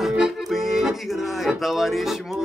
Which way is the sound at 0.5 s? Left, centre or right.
Centre.